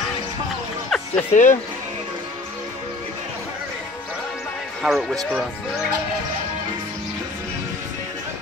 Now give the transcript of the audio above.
Just here. Parrot Whisperer.